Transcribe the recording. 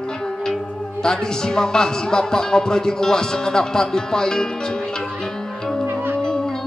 Tadi si mamah si bapak ngobrol jeung uwa sakedapan di payun.